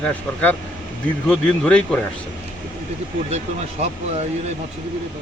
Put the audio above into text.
সরকার দীর্ঘদিন ধরেই করে আসছে। এটা কি পর্যায়ক্রমে সব ইয়ে মৎস্যজীবীর?